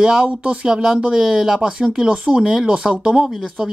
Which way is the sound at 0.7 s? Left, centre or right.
Centre.